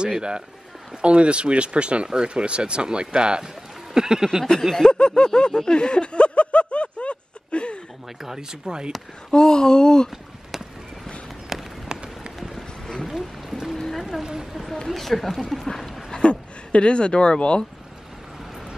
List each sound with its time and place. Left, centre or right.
1.0 s speech: right
3.9 s a sound: right
4.7 s snicker: left
8.2 s speech: centre
9.3 s speech: left
11.9 s run: right
13.1 s speech: centre
13.7 s a sound: centre
14.2 s speech: centre
14.5 s speech: centre
16.1 s speech: left